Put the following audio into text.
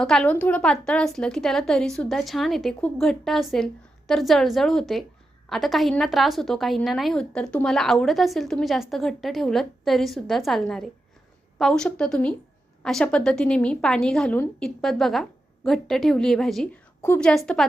कालवण थोडं पातळ असलं की त्याला तरीसुद्धा छान येते, खूप घट्ट असेल तर जळजळ होते. आता काहींना त्रास होतो, काहींना नाही होत, तर तुम्हाला आवडत असेल तुम्ही जास्त घट्ट ठेवलं तरीसुद्धा चालणार आहे. पाहू शकता तुम्ही अशा पद्धतीने मी पाणी घालून इतपत बघा घट्ट ठेवली आहे भाजी. खूप जास्त